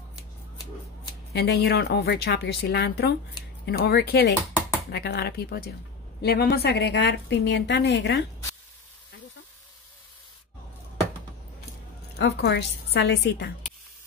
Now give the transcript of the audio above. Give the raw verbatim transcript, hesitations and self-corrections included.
And then you don't over chop your cilantro and overkill it like a lot of people do. Le vamos a agregar pimienta negra. Of course, salecita.